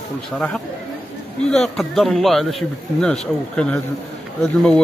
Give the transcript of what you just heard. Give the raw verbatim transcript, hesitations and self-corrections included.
بكل صراحة إذا قدر الله على شي بنت الناس أو كان هاد هاد المواد.